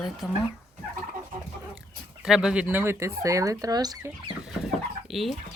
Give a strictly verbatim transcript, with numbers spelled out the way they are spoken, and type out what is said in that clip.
Тому треба відновити сили трошки і.